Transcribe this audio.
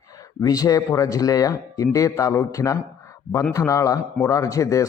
ವಿಜಯಪುರ ಜಿಲ್ಲೆಯ ಇಂಡಿ ತಾಲೂಕಿನ ಬಂಥನಾಳ ಮೊರಾರ್ಜಿ.